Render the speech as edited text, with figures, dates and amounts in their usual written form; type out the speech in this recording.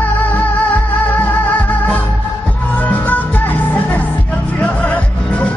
Que se decía el viento.